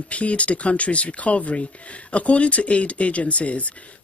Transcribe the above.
Impede the country's recovery, according to aid agencies.